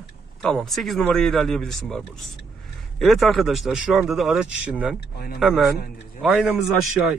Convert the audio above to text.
Tamam, 8 numaraya ilerleyebilirsin Barbaros. Evet arkadaşlar, şu anda da araç içinden hemen aynamızı aşağı.